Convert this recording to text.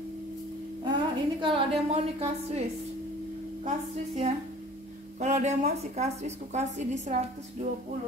Ini kalau ada yang mau nih Kaswis. Kaswis ya. Kalau ada yang mau si Kaswis ku kasih di 120.